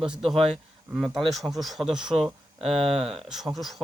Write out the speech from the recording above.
নির্বাচিত হয়, তাহলে সংসদ সদস্য সংসদ।